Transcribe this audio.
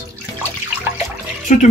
Sütümü